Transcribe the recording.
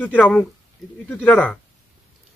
Itu tidak ada.